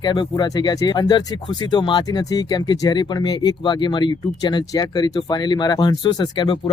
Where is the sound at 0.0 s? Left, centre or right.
Centre.